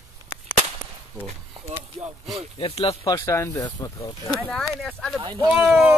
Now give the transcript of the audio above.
Oh. Jawohl. Jetzt lass ein paar Steine erstmal drauf. Nein, nein, erst alle. Oh!